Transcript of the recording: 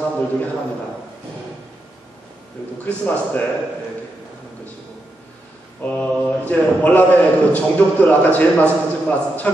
사람들 중에 하나입니다. 그리고 또 크리스마스 때 이렇게 하는 것이고, 이제 월남의 그 종족들 아까 제일 말씀드린 처음.